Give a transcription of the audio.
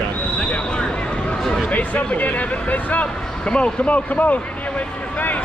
Face up again, Evan. Face up. Come on, come on, come on. Your knee away from your face.